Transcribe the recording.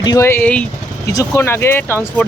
Ready হয়ে এই কিছুক্ষণ আগে ট্রান্সপোর্ট।